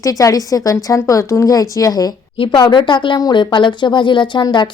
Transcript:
ते 40 सेकंद छान परतून घ्यायची आहे. ही पावडर टाकल्यामुळे पालकच्या भाजीला छान दाट.